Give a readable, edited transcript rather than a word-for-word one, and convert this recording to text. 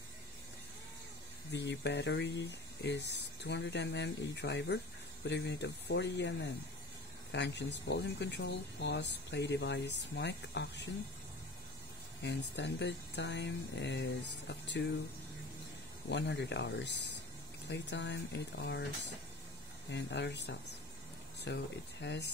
The battery is 200 mAh driver with a unit of 40 mm. Functions: volume control, pause, play device, mic, action, and standby time is up to 100 hours. Playtime 8 hours and other stuff. So it has